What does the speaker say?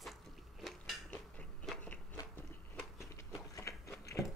(no speech)